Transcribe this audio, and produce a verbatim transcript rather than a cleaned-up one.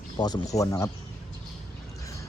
พอสมควรนะครับ